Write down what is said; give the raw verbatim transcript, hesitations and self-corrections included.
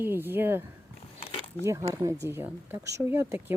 Є, є гарна дія. Так що я таким.